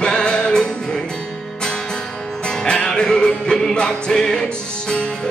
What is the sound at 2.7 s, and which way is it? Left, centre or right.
Music, centre.